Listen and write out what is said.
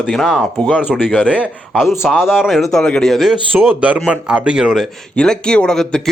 பார்த்தீங்கன்னா புகார் சொல்லியிருக்காரு. அதுவும் சாதாரண எழுத்தாளர் கிடையாது, சோ தர்மன் அப்படிங்கிறவர். இலக்கிய உலகத்துக்கு